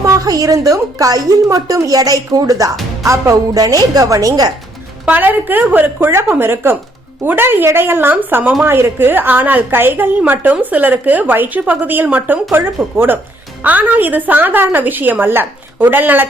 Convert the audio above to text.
இருந்தும் கையில் மட்டும் எடை கூடுதா? அப்ப உடனே கவனிங்க. பலருக்கு ஒரு குழப்பம் இருக்கும். உடல் எடையெல்லாம் சமமா இருக்கு, ஆனால் கைகளில் மட்டும் சிலருக்கு வயிற்று பகுதியில் மட்டும் கொழுப்பு கூடும். ஆனால் இது சாதாரண விஷயம் அல்ல. உடல் நல